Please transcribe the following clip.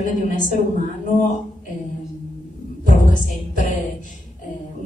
Di un essere umano provoca sempre.